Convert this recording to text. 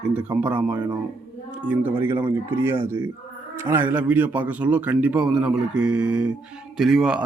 இந்த கம்பராமாயணம் இந்த வரிகள்லாம் கொஞ்சம் புரியாது. ஆனால் இதெல்லாம் வீடியோ பார்க்க சொல்ல கண்டிப்பாக வந்து நம்மளுக்கு தெளிவாக.